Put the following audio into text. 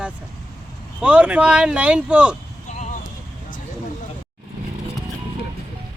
4.94.